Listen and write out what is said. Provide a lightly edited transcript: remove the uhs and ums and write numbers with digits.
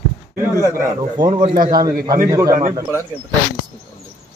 నువ్వు ఫోన్ కొట్టలే స్వామికి. ఎంత టైం తీసుకుంటుంది?